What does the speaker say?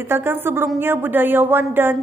Diberitakan sebelumnya, budayawan dan